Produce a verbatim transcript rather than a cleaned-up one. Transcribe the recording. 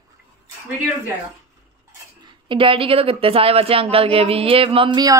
Video रुक जाएगा। Daddy के तो कितने सारे बच्चे, अंकल के भी, ये मम्मी और।